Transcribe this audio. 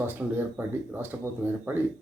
రాష్ట్రంలో ఏర్పడి, రాష్ట్ర ప్రభుత్వం ఏర్పడి.